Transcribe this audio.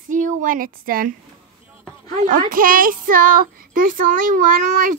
See you when it's done. Okay, so there's only one more.